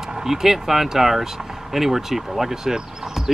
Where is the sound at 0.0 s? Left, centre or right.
Centre.